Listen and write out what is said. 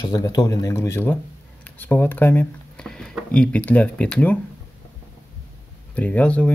Заготовленное грузило с поводками и петля в петлю привязываем.